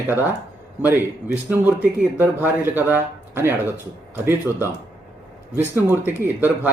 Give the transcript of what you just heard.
కదా, మరి విష్ణుమూర్తికి ఇద్దరు భార్యలు కదా అని అడగచ్చు. అదే చూద్దాం. విష్ణుమూర్తికి ఇద్దరు